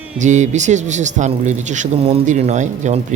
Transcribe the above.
যে বিশেষ বিশেষ স্থানগুলি রয়েছে, শুধু মন্দির নয়, যেমন।